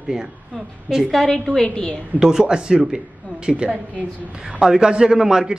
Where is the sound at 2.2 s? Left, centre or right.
Centre.